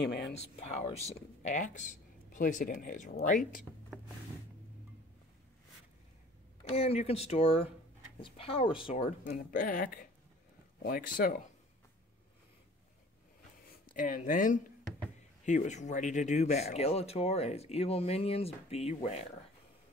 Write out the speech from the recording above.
He-Man's power axe, place it in his right, and you can store his power sword in the back, like so. And then he was ready to do battle. Skeletor and his evil minions, beware.